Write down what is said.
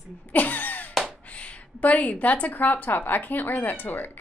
Buddy, that's a crop top. I can't wear that to work.